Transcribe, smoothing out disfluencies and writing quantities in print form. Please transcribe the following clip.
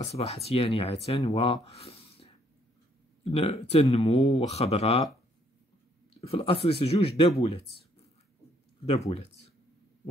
أصبحت يانعة وتنمو وخضراء. في الأصل جوج دبلت.